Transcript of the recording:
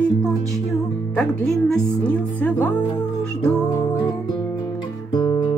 Ночью так длинно снился ваш дом.